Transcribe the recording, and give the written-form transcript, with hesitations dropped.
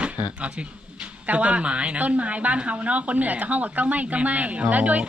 ฮะ เอาที่ แต่ว่า คือต้นไม้นะ ต้นไม้บ้านเฮาเนาะ คนเหนือจะฮ้องว่าเก๊าไม้ เก๊าไม้ แม่นๆ แล้วด้วย